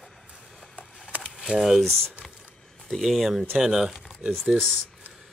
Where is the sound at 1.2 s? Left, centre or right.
Centre.